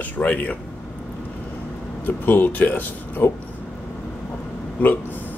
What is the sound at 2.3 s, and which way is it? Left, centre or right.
Speech, left.